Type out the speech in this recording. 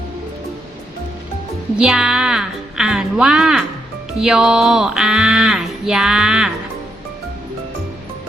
ยา อ่านว่า ยอ อา ยา